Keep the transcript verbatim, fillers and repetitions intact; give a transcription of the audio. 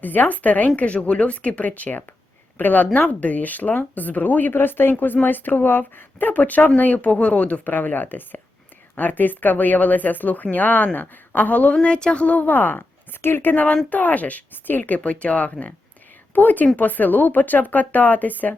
Взяв старенький жигульовський причеп, приладнав дишла, збрую простеньку змайстрував та почав нею по городу вправлятися. Артистка виявилася слухняна, а головне тяглова. Скільки навантажиш, стільки потягне. Потім по селу почав кататися.